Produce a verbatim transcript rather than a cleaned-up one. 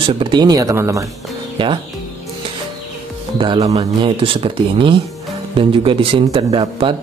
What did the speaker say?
Seperti ini ya teman-teman ya. Dalamannya itu seperti ini, dan juga di sini terdapat.